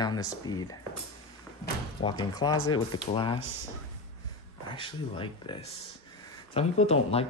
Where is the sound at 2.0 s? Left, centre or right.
Centre.